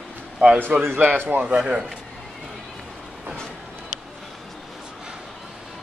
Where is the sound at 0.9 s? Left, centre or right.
Right.